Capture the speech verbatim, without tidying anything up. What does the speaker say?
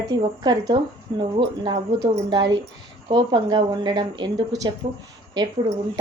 ప్రతి ఒక్కరితో నువ్వు నవ్వుతూ ఉండాలి. కోపంగా ఉండడం ఎందుకు చెప్పు? ఎప్పుడు ఉంటా.